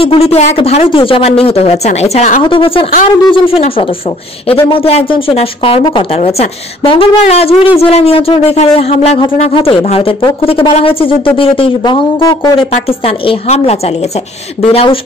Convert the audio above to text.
গুলিতে এক ভারতীয় জওয়ান নিহত হয়েছেন। এছাড়া আহত হয়েছেন আরো দুজন সেনা সদস্য। এদের মধ্যে একজন সেনা কর্মকর্তা রয়েছেন। মঙ্গলবার রাজৌরি জেলা নিয়ন্ত্রণ রেখার এই হামলা ঘটনা ঘটে। ভারতের পক্ষ থেকে বলা হয়েছে, যুদ্ধবিরতি ভঙ্গ করে পাকিস্তান এই হামলা চালিয়েছে। বিনা।